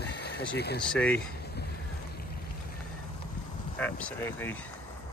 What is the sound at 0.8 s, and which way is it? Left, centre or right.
Speech, centre.